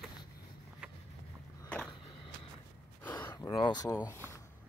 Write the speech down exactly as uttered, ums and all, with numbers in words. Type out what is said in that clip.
But also,